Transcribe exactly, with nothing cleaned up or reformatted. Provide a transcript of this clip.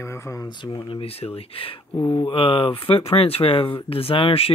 My phone's wanting to be silly. Uh, footprints, we have designer shoes.